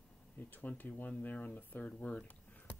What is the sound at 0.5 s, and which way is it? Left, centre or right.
Speech, left.